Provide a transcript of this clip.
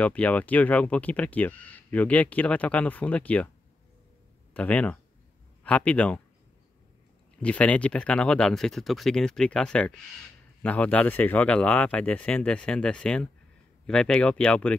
O piau aqui, eu jogo um pouquinho pra aqui, ó. Joguei aqui, ela vai tocar no fundo aqui, ó. Tá vendo? Rapidão. Diferente de pescar na rodada. Não sei se eu tô conseguindo explicar certo. Na rodada você joga lá, vai descendo, descendo, descendo. E vai pegar o piau por aqui.